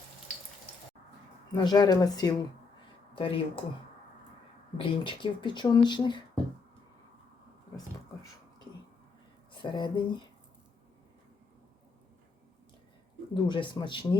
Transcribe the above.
Нажарила цілу тарілку блінчиків печоночних. Зараз покажу, які всередині. Дуже смачні.